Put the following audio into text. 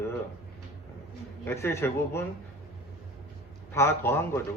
X의 제곱은 다 더한 거죠.